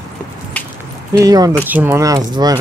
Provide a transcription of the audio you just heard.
I onda ćemo nas dvoje.